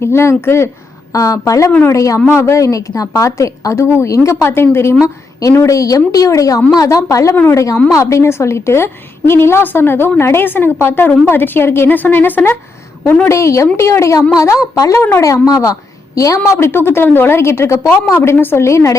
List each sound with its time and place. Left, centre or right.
0.0 s a woman's voice: left
1.1 s a woman's voice: left
13.2 s a woman's voice: left
16.4 s a woman's voice: left